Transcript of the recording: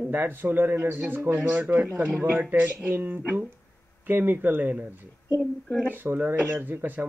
That solar energy is converted into chemical energy. Solar energy कशा?